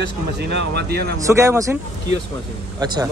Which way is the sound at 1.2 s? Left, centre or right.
Centre.